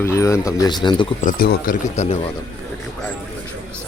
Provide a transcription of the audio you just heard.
విజయవంతం చేసినందుకు ప్రతి ఒక్కరికి ధన్యవాదాలు.